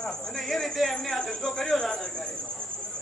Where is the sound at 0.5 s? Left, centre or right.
Centre.